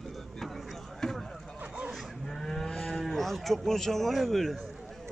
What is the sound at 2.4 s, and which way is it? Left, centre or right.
Cattle, centre.